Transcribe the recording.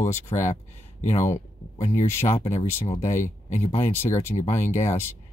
This crap, you know, when you're shopping every single day and you're buying cigarettes and you're buying gas.